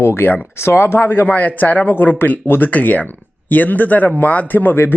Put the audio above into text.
പോവുകയാണ്. സ്വാഭാവികമായ ചരമക്കുറിപ്പിൽ ഒതുക്കുകയാണ്. എന്ത് തരം മാധ്യമ